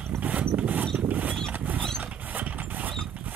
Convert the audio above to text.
(no speech)